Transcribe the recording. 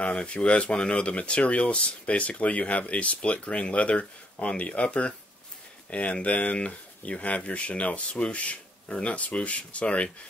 If you guys want to know the materials, basically you have a split grain leather on the upper, and then you have your chenille swoosh, or not swoosh, sorry,